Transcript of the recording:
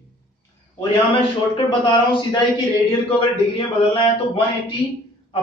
और यहां मैं शॉर्टकट बता रहा हूं सीधा ही कि रेडियन को अगर डिग्री में बदलना है तो 180।